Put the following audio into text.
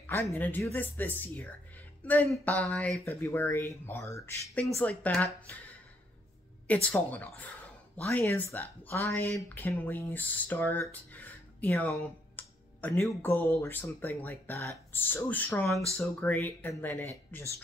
I'm gonna do this this year. And then by February, March, things like that, it's fallen off. Why is that? Why can we start, a new goal or something like that so strong, so great, and then it just